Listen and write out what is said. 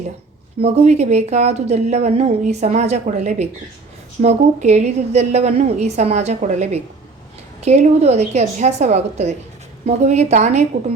ಮಗುವಿಗೆ ಬೇಕಾದುದೆಲ್ಲವನ್ನೂ ಈ ಸಮಾಜ ಕೊಡಲೇಬೇಕು. ಮಗು ಕೇಳಿದುದೆಲ್ಲವನ್ನೂ ಈ ಸಮಾಜ ಕೊಡಲೇಬೇಕು. ಕೇಳುವುದು ಅದಕ್ಕೆ ಅಭ್ಯಾಸವಾಗುತ್ತದೆ. ಮಗುವಿಗೆ ತಾನೇ ಕುಟುಂಬ.